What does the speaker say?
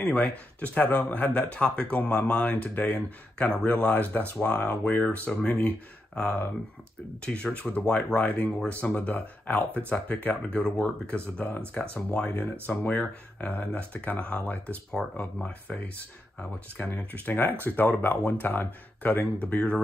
Anyway, just had that topic on my mind today and kind of realized that's why I wear so many t-shirts with the white writing, or some of the outfits I pick out to go to work because of it's got some white in it somewhere, and that's to kind of highlight this part of my face, which is kind of interesting. I actually thought about one time cutting the beard.